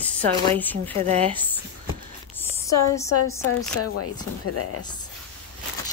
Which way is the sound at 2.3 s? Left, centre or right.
Centre.